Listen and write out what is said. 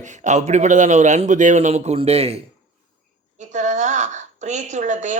அப்படிப்பட்டதான ஒரு அன்பு தேவன் நமக்கு உண்டு. ಈ ತರದ ಪ್ರೀತಿಯುಳ್ಳ ದೇವ.